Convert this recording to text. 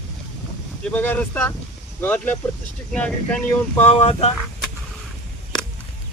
हे बघा रस्ता, गावातल्या प्रतिष्ठित नागरिकांनी येऊन पाहावा आता.